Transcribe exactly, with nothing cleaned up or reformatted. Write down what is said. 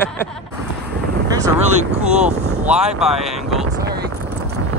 Here's a really cool flyby angle. Sorry.